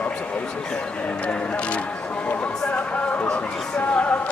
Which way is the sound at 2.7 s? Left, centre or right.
Left.